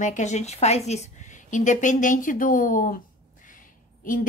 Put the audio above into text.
É que a gente faz isso? Independente do.